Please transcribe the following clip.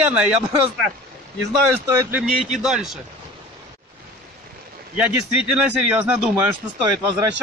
Я просто не знаю, стоит ли мне идти дальше. Я действительно серьезно думаю, что стоит возвращаться.